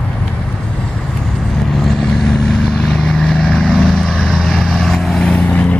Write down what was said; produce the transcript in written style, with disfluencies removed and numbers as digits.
(no speech)